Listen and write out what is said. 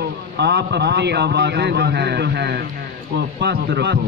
आप अपनी आवाज़ें जो हैं वो पस्त रखो।